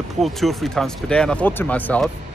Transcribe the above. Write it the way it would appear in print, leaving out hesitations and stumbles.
Pool 2 or 3 times per day, and I thought to myself,